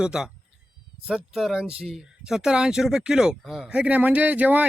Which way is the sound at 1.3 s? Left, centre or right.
Centre.